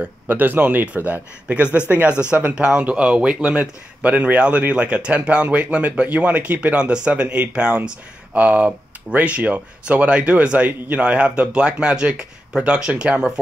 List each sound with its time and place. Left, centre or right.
0.0 s a man's voice: right